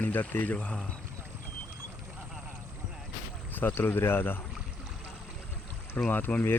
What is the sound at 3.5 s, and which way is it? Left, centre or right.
Speech, left.